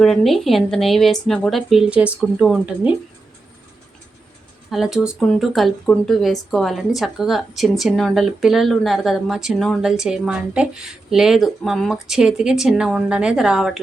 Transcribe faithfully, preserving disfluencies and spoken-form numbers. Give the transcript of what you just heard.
చూడండి, ఎంత నెయ్యి వేసినా కూడా పీల్ చేసుకుంటూ ఉంటుంది. అలా చూసుకుంటూ కలుపుకుంటూ వేసుకోవాలండి చక్కగా. చిన్న చిన్న ఉండలు, పిల్లలు ఉన్నారు కదమ్మా, చిన్న ఉండలు చేయమా అంటే లేదు, మా అమ్మ చేతికి చిన్న ఉండ అనేది రావట్లేదు.